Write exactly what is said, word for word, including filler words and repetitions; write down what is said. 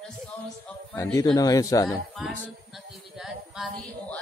Andito na ngayon sa ano, Marlon Natividad, Marie O.